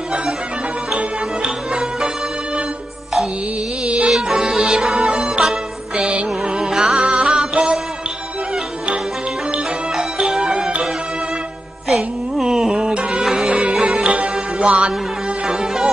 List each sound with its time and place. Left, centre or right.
0.9 s music: centre
3.8 s music: right
4.1 s music: centre
6.7 s music: centre
7.0 s music: centre
9.9 s music: centre
11.9 s music: centre
13.5 s music: right
15.4 s music: centre